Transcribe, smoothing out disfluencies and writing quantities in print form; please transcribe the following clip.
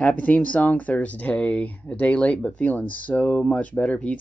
Happy Theme Song Thursday. A day late, but feeling so much better. Pete.